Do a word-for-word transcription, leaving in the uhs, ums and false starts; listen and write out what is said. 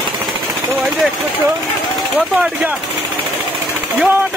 तो भाई देख सकते हो वो तो हट गया, यो।